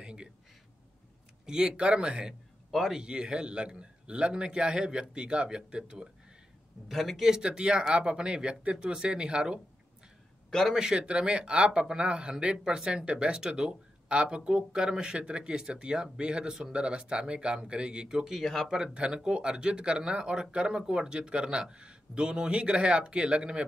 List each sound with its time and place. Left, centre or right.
0.0 s a sound: right
1.4 s speech: centre
1.8 s speech: right
6.9 s speech: centre
7.2 s speech: centre
10.7 s speech: centre
18.3 s speech: centre
18.9 s speech: right